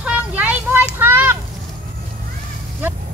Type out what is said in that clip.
ថងយាយមួយថង។